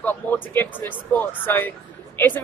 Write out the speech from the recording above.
Got more to give to the sport. So it's a